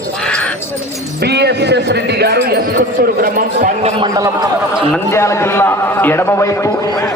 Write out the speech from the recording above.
BSS Reddy గారు, yes Kotturu గ్రామం, పాణ్యం మండలం, నంద్యాల జిల్లా ఎడమవైపు.